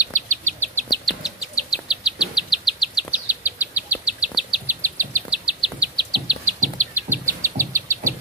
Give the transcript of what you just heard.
(no speech)